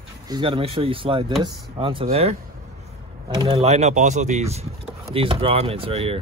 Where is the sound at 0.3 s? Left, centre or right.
Centre.